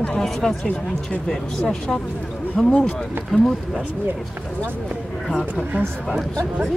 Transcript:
Դասված ենք մինչև վերջ։ Սա շատ հմուտ, հմուտ կազմակերպված քաղաքական սպանություն։